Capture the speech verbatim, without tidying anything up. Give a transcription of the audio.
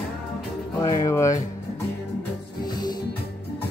Anyway.